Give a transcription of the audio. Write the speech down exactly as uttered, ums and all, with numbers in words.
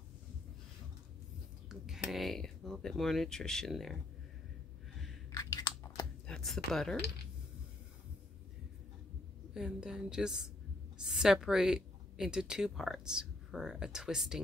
Okay, a little bit more nutrition there. That's the butter. And then just separate into two parts for a twisting.